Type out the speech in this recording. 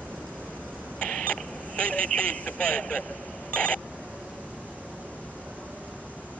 Safety Chief to fire check.